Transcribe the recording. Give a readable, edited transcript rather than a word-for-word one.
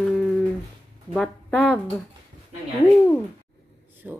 Bathtub. Nangyari? Ooh. So,